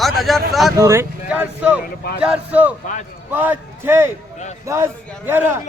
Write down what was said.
8007. दूर है। 400, 400, 5, 6, 10, 11।